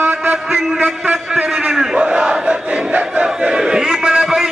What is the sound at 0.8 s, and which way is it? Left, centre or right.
A man's voice, right.